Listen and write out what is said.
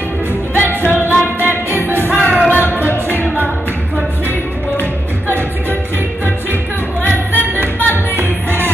You bet your life that isn't her. Well, coochie love, coochie woo, coochie coochie coochie coo, as anybody.